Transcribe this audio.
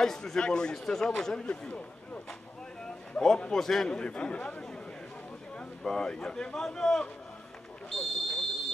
Στους υπολογιστές όπως είναι και φύγε. Όπως είναι και φύγε. Bye, γεια.